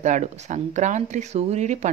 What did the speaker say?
సంక్రాంతి సూర్యుడి.